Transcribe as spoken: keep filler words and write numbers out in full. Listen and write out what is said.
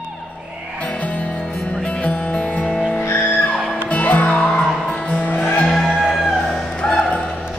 It's pretty good.